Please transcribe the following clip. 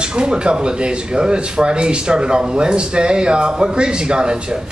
School a couple of days ago. It's Friday. He started on Wednesday. What grade's he gone into?